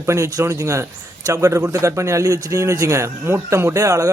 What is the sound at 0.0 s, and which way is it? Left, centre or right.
Speech, right.